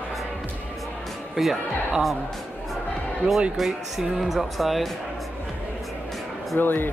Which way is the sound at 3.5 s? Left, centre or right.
Centre.